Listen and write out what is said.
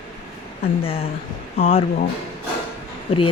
அந்த ஆர்வம், ஒரு.